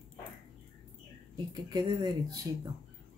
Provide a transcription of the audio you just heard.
Y que quede derechito.